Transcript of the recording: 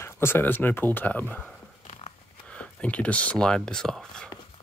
Looks like there's no pull tab. I think you just slide this off.